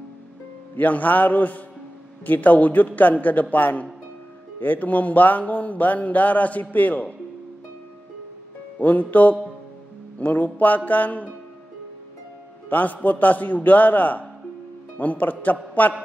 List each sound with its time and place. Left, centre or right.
0.7 s speech: left
8.7 s speech: left
12.6 s speech: left